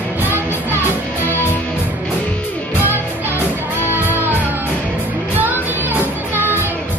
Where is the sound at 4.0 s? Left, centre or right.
Right.